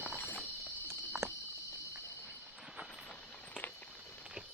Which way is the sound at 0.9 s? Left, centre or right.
Right.